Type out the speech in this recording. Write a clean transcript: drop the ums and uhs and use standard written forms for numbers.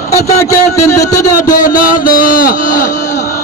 اسان کي سنڌ تي ڏاڍو ناز آ.